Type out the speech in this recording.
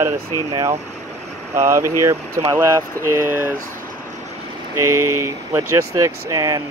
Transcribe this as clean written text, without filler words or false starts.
Of the scene now. Over here to my left is a logistics and